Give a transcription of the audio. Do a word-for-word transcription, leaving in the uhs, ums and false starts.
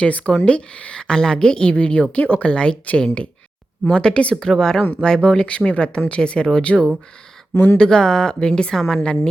చేసుకోండి. అలాగే ఈ వీడియోకి ఒక లైక్ చేయండి. మొదటి శుక్రవారం వైభవలక్ష్మి వ్రతం చేసే రోజు ముందుగా వెండి సామాన్లన్నీ.